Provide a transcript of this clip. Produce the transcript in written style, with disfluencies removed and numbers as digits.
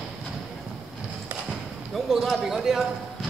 擁抱到入邊嗰啲啊！